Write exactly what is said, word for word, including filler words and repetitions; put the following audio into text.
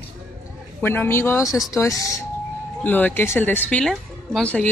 Bueno amigos, esto es lo que es el desfile. Vamos a seguir.